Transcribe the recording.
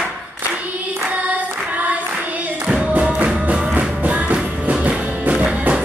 Jesus Christ is Lord.